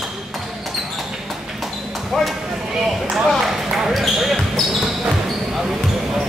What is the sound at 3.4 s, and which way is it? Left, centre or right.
Basketball bounce, centre.